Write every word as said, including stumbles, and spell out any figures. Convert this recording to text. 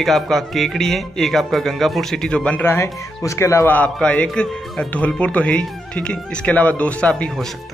एक आपका केकड़ी है, एक आपका गंगापुर सिटी जो बन रहा है, उसके अलावा आपका एक धौलपुर तो है ही, ठीक है। इसके अलावा दौसा भी हो सकता है।